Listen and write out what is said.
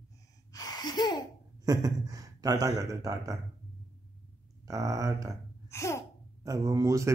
टाटा कर दे, टाटा टाटा। अब वो मुंह से।